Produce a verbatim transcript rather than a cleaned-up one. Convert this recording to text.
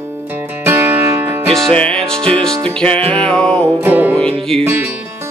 I guess that's just the cowboy in you.